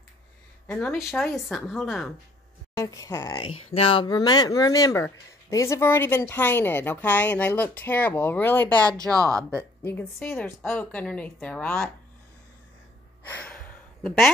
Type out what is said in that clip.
And let me show you something. Hold on. Okay. Now, remember, these have already been painted, okay? And they look terrible. Really bad job. But you can see there's oak underneath there, right? The back.